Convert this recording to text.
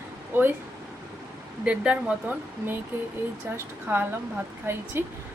ওই 1:30টার মতন মেয়েকে এই জাস্ট খাওয়ালাম, ভাত খাইয়েছি।